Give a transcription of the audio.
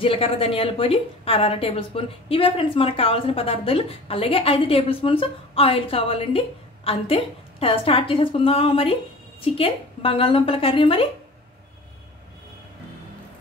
జీలకర్ర ధనియాల పొడి అర టేబుల్ స్పూన్. ఇవే ఫ్రెండ్స్ మనకు కావాల్సిన పదార్థాలు. అలాగే 5 టేబుల్ స్పూన్స్ ఆయిల్ కావాలండి. అంతే, స్టార్ట్ చేసేసుకుందాం మరి చికెన్ బంగాళదుంపల కర్రీ. మరి.